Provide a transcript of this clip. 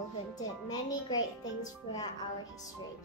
Who did many great things throughout our history.